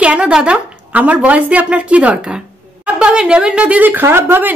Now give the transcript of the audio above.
কেন দাদা, আমার ভয়েস দিয়ে আপনার কি দরকার? খারাপ ভাবে নেবেন না দিদি, খারাপ ভাবে।